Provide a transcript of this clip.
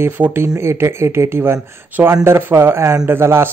14,881. So under, and the last